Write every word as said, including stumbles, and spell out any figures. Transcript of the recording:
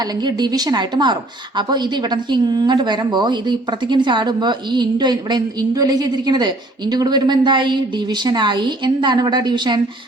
അല്ലെങ്കിൽ ഡിവിഷൻ ആയിട്ട് മാറും. അപ്പോൾ ഇത് ഇവിടെ നിന്ന് ഇങ്ങോട്ട് വരുമ്പോൾ, ഇത് ഇപ്പുറത്തേക്ക് ചാടുമ്പോൾ, ഈ ഇൻറ്റു ഇവിടെ ഇൻറ്റു അല്ലേ ചെയ്തിരിക്കുന്നത്? ഇൻറ്റു കൂടെ വരുമ്പോൾ എന്തായി? ഡിവിഷനായി. എന്താണ് ഇവിടെ ഡിവിഷൻ?